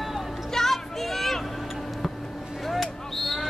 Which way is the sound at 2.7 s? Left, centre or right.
Centre.